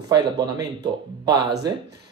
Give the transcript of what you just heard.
Fai l'abbonamento base.